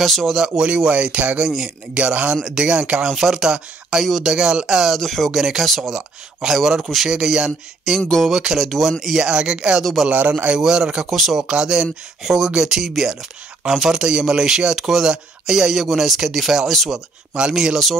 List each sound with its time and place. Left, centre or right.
0.0 s speech: centre
0.7 s speech: centre
3.1 s speech: centre
4.0 s speech: centre
4.3 s speech: centre
4.9 s speech: centre
8.5 s speech: centre
9.2 s speech: centre
10.5 s speech: centre
16.9 s speech: centre